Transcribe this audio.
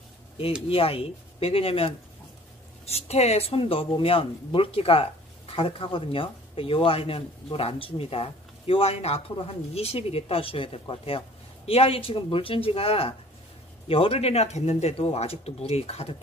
이 아이. 왜 그러냐면 수태에 손 넣어보면 물기가 가득하거든요. 이 아이는 물 안 줍니다. 이 아이는 앞으로 한 20일 있다 줘야 될 것 같아요. 이 아이 지금 물 준 지가 열흘이나 됐는데도 아직도 물이 가득.